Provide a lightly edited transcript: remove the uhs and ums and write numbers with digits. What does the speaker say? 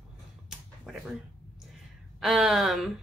Whatever.